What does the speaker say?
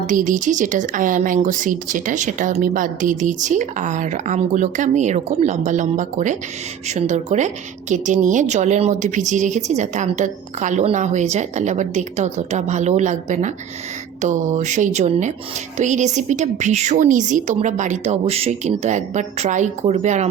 দিয়ে দিয়েছি, যেটা ম্যাঙ্গো সিড যেটা, সেটা আমি বাদ দিয়ে দিয়েছি। আর আমগুলোকে আমি এরকম লম্বা লম্বা করে সুন্দর করে কেটে নিয়ে জলের মধ্যে ভিজিয়ে রেখেছি, যাতে আমটা কালো না হয়ে যায়, তাহলে আবার দেখতে অতটা ভালোও লাগবে না। তো সেই জন্যে তো এই রেসিপিটা ভীষণ ইজি, তোমরা বাড়িতে অবশ্যই কিন্তু একবার ট্রাই করবে। আর।